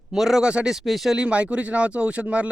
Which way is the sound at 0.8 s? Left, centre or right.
Centre.